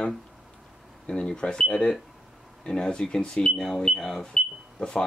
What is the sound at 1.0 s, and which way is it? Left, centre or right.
Speech, centre.